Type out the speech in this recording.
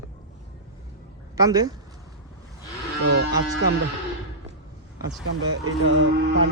টান দে। তো আজকে আমরা এটা পানি।